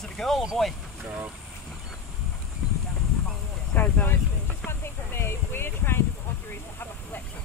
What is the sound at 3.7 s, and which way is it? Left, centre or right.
Speech, left.